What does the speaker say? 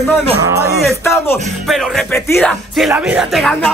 Hermano, ahí estamos, pero repetida, si en la vida te ganamos.